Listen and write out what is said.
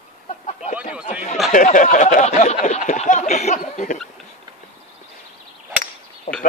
I'm on your team.